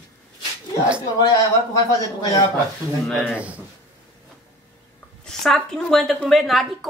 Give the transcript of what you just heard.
E aí, agora tu vai fazer tu ganhar, pô. Sabe que não aguenta comer nada e